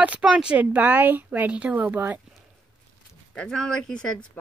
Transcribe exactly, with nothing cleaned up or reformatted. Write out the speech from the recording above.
Not sponsored by Ready to Robot. That sounds like you said.